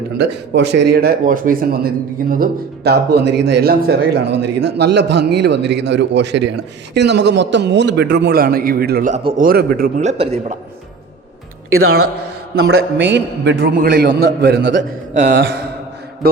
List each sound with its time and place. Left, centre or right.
0.2 s a man's voice: right
12.6 s a man's voice: right
13.7 s a man's voice: right
16.2 s a sound: right